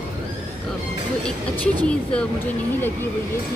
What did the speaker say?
जो एक अच्छी चीज़ मुझे नहीं लगी वो ये थी।